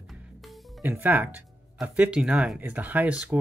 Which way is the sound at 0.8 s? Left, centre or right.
Right.